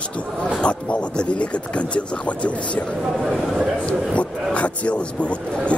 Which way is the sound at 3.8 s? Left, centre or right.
Left.